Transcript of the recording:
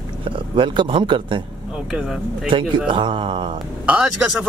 Welcome हम करते हैं। Okay sir, thank you. हाँ, आज का सफर।